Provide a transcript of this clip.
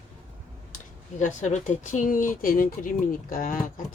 얘가 서로 대칭이 되는 그림이니까 같이.